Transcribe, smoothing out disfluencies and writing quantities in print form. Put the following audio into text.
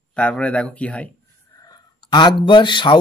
তারপরে দেখো কি হয়। আকবর।